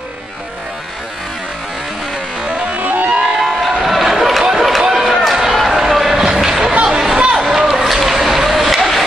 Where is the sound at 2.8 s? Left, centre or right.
Right.